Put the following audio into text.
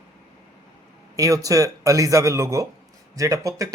এই হচ্ছে আলিজাবের লোগো, যেটা প্রত্যেকটা।